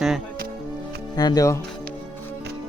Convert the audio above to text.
হ্যাঁ, হ্যাঁ, দেও।